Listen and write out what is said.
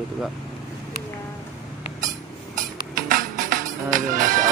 Itu, Kak. Iya. Aduh, Masya.